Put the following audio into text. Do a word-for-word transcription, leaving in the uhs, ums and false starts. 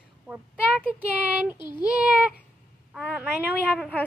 We're back again. Yeah. Um, I know we haven't posted.